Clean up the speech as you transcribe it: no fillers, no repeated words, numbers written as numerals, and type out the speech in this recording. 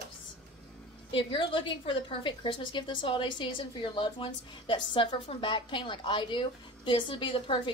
If you're looking for the perfect Christmas gift this holiday season for your loved ones that suffer from back pain like I do, this would be the perfect